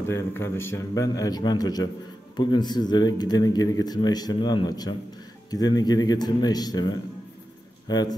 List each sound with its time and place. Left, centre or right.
0.1 s speech: centre